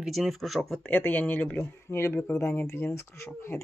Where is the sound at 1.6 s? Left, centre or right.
Left.